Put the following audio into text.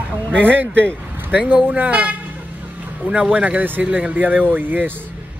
Mi gente, tengo una buena que decirle en el día de hoy y es